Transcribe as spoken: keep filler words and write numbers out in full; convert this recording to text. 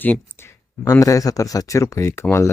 मांजरा आहे सात हजार सातशे रुपये. कमाल.